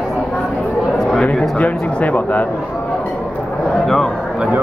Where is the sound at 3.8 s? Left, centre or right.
Centre.